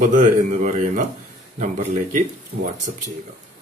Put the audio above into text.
എന്ന് പറയുന്ന നമ്പറിലേക്ക് വാട്സപ്പ് ചെയ്യുക.